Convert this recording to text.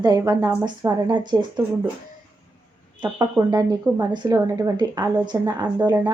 దైవ నామస్మరణ చేస్తూ ఉండు. తప్పకుండా నీకు మనసులో ఉన్నటువంటి ఆలోచన, ఆందోళన.